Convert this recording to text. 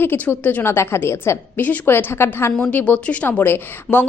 কিছু উত্তেজনা দেখা দিয়েছে। বিশেষ করে ঢাকার ধানমন্ডি 32 নম্বরে।